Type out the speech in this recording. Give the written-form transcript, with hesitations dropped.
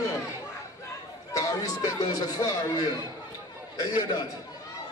That respect goes so far away. You hear that?